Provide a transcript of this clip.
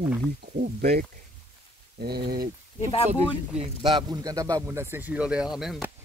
Lik, robec, et les babounes. Baboun, kanta baboun, Saint-Gilles anlè-a menm.